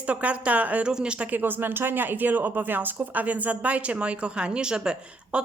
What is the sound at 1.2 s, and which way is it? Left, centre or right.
Speech, right.